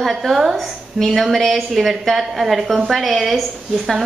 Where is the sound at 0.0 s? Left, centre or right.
Centre.